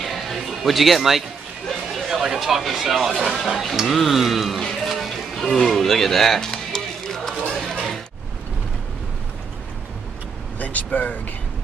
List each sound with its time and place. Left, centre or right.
0.0 s a sound: centre
2.0 s speech: centre
4.8 s music: centre
10.6 s speech: left